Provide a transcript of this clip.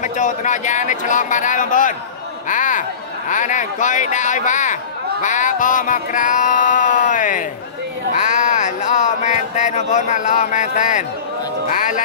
មកចូលតំណយ៉ាងនេះឆ្លងបាត់ហើយបងប្អូន។ បាទ អានេះអង្គុយដាក់ឲ្យវ៉ាវ៉ាបមកក្រោយ។ បាទ ល្អមែនតើបងប្អូន បាទ ល្អមែនតើ។ បាទ។